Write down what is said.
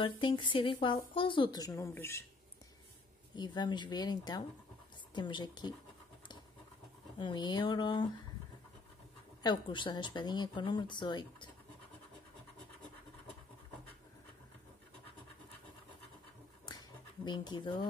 Tem que ser igual aos outros números. E vamos ver então, se temos aqui 1 euro. É o custo da raspadinha com o número 18. 22.